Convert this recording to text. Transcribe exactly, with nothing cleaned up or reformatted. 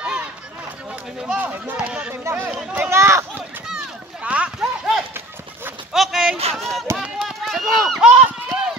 Time na! Okay! Oh!